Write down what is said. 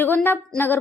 Shrigonda Nagar.